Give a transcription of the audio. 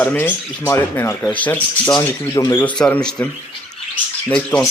Vermeyi ihmal etmeyin arkadaşlar. Daha önceki videomda göstermiştim. Nekton.